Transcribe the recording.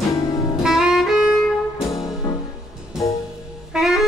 (no speech)